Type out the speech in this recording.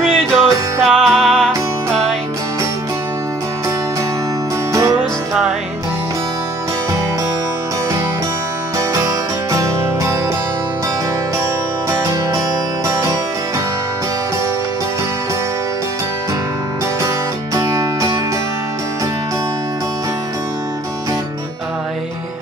Through those times, those times. I